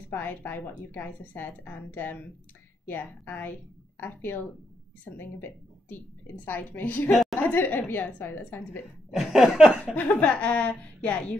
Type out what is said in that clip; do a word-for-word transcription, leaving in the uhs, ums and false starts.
Inspired by what you guys have said, and um, yeah, I I feel something a bit deep inside me. I don't, um, yeah, sorry, that sounds a bit, yeah. But uh, yeah, you.